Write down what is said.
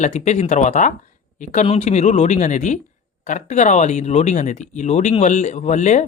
ఇలా తిప్పేసిన తర్వాత ఇక్కడ నుంచి మీరు లోడింగ్ అనేది కరెక్ట్గా రావాలి. ఈ లోడింగ్ అనేది, ఈ లోడింగ్ వల్లే.